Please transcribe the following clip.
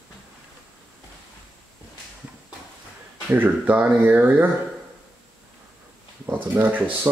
Here's your dining area. Lots of natural